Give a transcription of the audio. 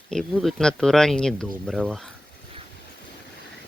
І будуть натуральні добрива.